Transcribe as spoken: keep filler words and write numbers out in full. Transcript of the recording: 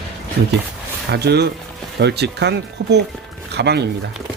이게 아주 널찍한 코보 가방입니다.